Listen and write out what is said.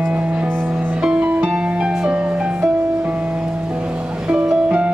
(no speech)